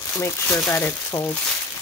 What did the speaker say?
Make sure that it folds.